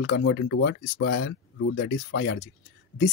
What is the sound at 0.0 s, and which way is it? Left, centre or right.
Speech, left.